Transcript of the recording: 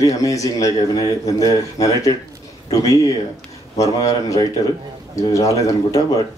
Amazing, like when they narrated to me, Varma గారు అని writer, ఈరోజు రాలేదనుకుంటా, but.